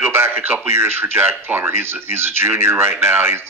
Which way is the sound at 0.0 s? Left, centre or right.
Right.